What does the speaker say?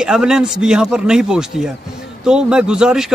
Ambulance भी यहाँ पर नहीं पहुँचती है। तो मैं गुजारिश।